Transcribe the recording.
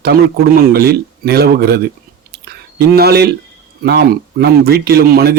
தமிழ் குடும்பங்களில் நிலவுகிறது. இந்நாளில் நாம் நம் வீட்டிலும் மனதிலும்.